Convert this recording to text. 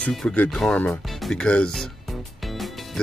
Super good karma, because